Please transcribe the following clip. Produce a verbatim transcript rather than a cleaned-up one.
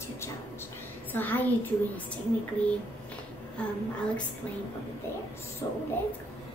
Challenge. So how you do it is technically, um, I'll explain over there. So let's go.